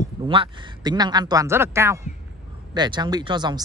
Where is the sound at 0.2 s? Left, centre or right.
Centre.